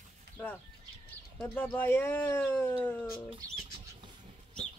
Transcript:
برا. بابا.